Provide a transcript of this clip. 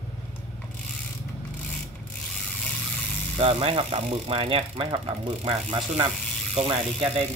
Rồi máy hoạt động mượt mà nha, máy hoạt động mượt mà, mã số 5. Con này đi cho anh em.